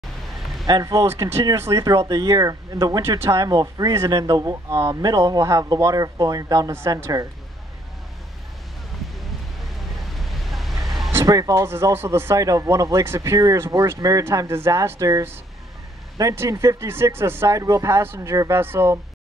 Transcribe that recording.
And flows continuously throughout the year. In the wintertime, will freeze, and in the middle, we'll have the water flowing down the center. Spray Falls is also the site of one of Lake Superior's worst maritime disasters. 1956, a sidewheel passenger vessel.